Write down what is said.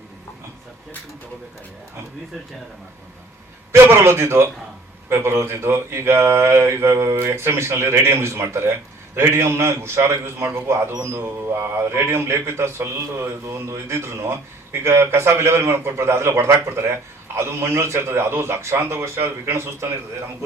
Subject ತಗೋಬೇಕಾದ್ರೆ research ಏನಾರ ಮಾಡ್ಕೊಂಡ್ರ? ಪೇಪರಲ್ಲಿ ಓದಿದ್ದು. ಪೇಪರ್ ಓದಿದ್ದು. ಈಗ ಈಗ ಎಕ್ಸ್ರೇ ಮಿಷಿನಲ್ಲಿ ರೇಡಿಯಂ ಯೂಸ್ ಮಾಡ್ತಾರೆ. ರೇಡಿಯಂನ ಹುಷಾರಾಗಿ ಯೂಸ್ ಮಾಡಬೇಕು. ಅದು ಒಂದು ಆ ರೇಡಿಯಂ ಲೇಪಿತ ಸ್ವಲ್ಪ ಇದು ಒಂದು ಇದಿದ್ರು ಈಗ ಕಸ ವಿಲೇವಾರಿ ಮಾಡ್ಕೊಟ್ಬಿಡ್ತಾರೆ, ಅದ್ರಲ್ಲಿ ಹೊಡೆದಾಕ್ಬಿಡ್ತಾರೆ. ಅದು ಮಣ್ಣಲ್ಲಿ ಸೇರ್ತದೆ. ಅದು ಲಕ್ಷಾಂತರ ವರ್ಷ ವಿಕಿರಣ ಸೂಸ್ತಾನೆ ಇರ್ತದೆ ನಮ್ಗೆ.